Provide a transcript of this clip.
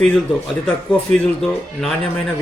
అతి తక్కువ ఫీజులతో నాణ్యమైన.